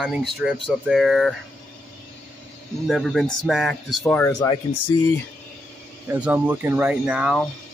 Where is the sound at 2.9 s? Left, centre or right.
Centre.